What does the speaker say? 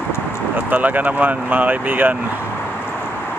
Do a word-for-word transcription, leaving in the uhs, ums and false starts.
At talaga naman, mga kaibigan,